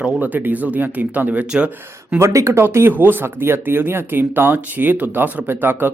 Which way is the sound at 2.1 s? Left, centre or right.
Right.